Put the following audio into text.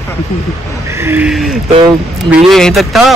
तो वीडियो यहीं तक था।